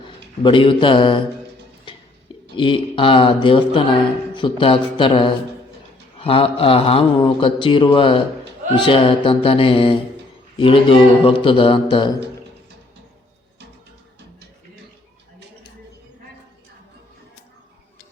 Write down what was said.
ಬಡಿಯುತ್ತಾ ಆ ದೇವಸ್ಥಾನ ಸುತ್ತ ಹಾಕಿಸ್ತಾರ. ಆ ಹಾವು ಕಚ್ಚಿರುವ ವಿಷ ತಂತಾನೇ ಇಳಿದು ಹೋಗ್ತದ ಅಂತ.